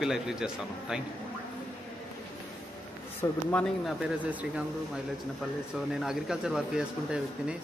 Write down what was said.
Life lead చేస్తాను. Thank you. So good morning, నా పేరు ఎస్ఏ శ్రీకాంత్, మా విలేజ్ చిన్నపల్లి. సో నేను అగ్రికల్చర్ వర్క్ చేసుకుంటే వ్యక్తిని.